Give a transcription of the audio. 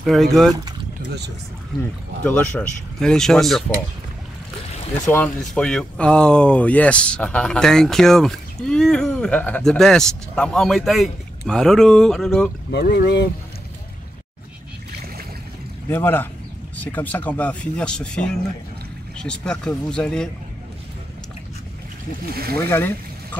Very good. Delicious. Delicious. Delicious. Wonderful. This one is for you. Oh, yes. Thank you. The best. Tāmaʻa maitaʻi. Māuruuru. Māuruuru. Māuruuru. Bien voilà, c'est comme ça qu'on va finir ce film. J'espère que vous allez vous régaler.